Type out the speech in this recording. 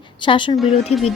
শাসন বিরোধী।